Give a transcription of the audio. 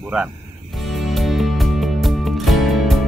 Liburan.